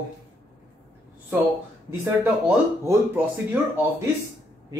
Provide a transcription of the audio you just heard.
So these are the all whole procedure of this.